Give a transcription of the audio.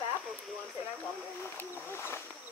Apples, you want to take a couple?